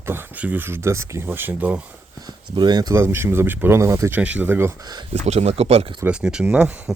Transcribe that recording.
Przywiózł już deski właśnie do zbrojenia. To teraz musimy zrobić porządek na tej części, dlatego jest potrzebna koparka, która jest nieczynna.